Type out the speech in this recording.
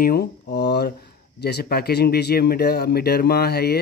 हूँ। और जैसे पैकेजिंग भेजी है, मेडर्मा है ये।